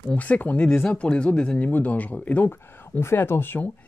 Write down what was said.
On sait qu'on est les uns pour les autres des animaux dangereux. Et donc, on fait attention.